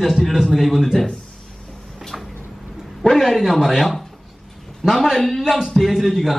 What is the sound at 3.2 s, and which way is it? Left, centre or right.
Speech, centre.